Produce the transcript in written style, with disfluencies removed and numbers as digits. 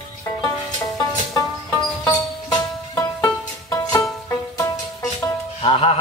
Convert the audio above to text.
हा हा।